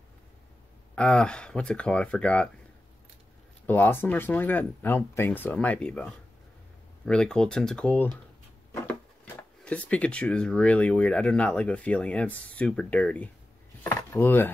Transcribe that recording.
What's it called? I forgot. Blossom or something like that? I don't think so. It might be, though. Really cool Tentacool. This Pikachu is really weird. I do not like the feeling, and it's super dirty. Ugh.